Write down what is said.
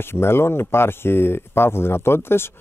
Υπάρχει μέλλον, υπάρχουν δυνατότητες.